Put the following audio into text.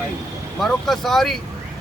మరొక్కసారి.